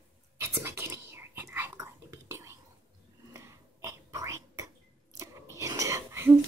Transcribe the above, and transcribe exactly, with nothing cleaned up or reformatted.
It's McKinney here, and I'm going to be doing a prank. And I'm